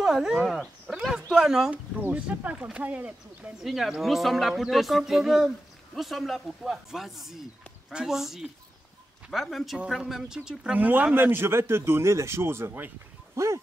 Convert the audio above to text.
Allez. Relaxe-toi, non? Ne fais pas comme ça, il y a des problèmes. Nous sommes là pour te soutenir. Nous sommes là pour toi. Vas-y. Vas-y. Va même, tu prends même, tu prends. Moi-même, je vais te donner les choses. Oui. Oui.